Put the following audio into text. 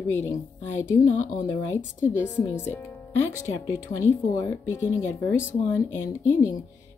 Reading. I do not own the rights to this music. Acts chapter 24, beginning at verse 1 and ending